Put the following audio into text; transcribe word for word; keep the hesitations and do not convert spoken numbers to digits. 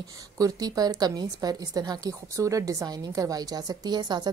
कुर्ती पर, कमीज़ पर इस तरह की खूबसूरत डिज़ाइनिंग करवाई जा सकती है। साथ साथ।